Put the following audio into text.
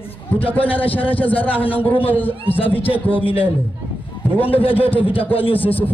Kutakuwa na rasharasha za raha na ngurumo za vicheko milele. Viwango vya joto vitakuwa nyuzi 0.